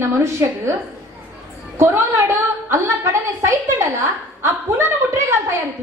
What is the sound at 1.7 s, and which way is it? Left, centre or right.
A woman's voice, right.